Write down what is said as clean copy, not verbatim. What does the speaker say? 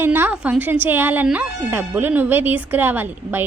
Function చేయాలన్నా డబ్బులు నువ్వే తీసుకురావాలి.